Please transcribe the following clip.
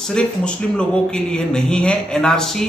सिर्फ मुस्लिम लोगों के लिए नहीं है। एनआरसी।